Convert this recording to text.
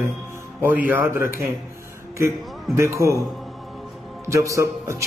और याद रखें कि देखो, जब सब अच्छे।